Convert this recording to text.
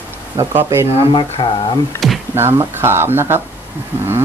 แล้วก็เป็น น้ำมะขาม น้ำมะขามนะครับ